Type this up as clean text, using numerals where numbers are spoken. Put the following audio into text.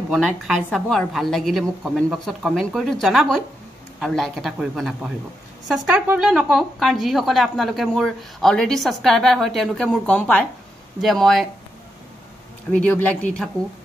বনাই খাই চাব আৰু ভাল লাগিলে মোক কমেণ্ট বক্সত কমেণ্ট কৰি জনাবই আৰু লাইক এটা কৰিব নাপাহৰিব। ছাবস্ক্ৰাইব কৰিবলৈ নকওঁ, কাৰণ যিসকলে আপোনালোকে মোৰ অলৰেডি ছাবস্ক্ৰাইবাৰ হয়, তেওঁলোকে মোৰ গম পায় যে মই ভিডিঅ'বিলাক দি থাকোঁ।